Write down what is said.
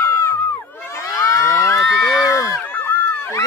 Sige.